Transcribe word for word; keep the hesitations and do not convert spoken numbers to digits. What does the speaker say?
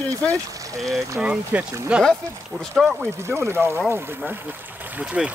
Any fish? Heck no. Ain't catching nothing. Nothing? Well, to start with, you're doing it all wrong, big man. What you mean?